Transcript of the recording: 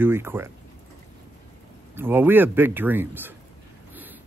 Do we quit? Well, we have big dreams.